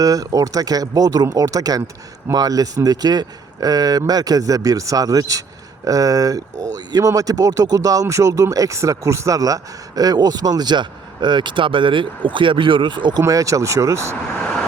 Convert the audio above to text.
Bodrum Ortakent mahallesindeki merkezde bir sarnıç. İmam Hatip Ortaokul'da almış olduğum ekstra kurslarla Osmanlıca kitabeleri okuyabiliyoruz, okumaya çalışıyoruz.